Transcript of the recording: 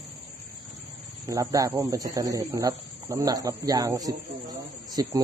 มันรับได้เพราะมันเป็นสแตนเลสมันรับน้ำหนักรับยาง10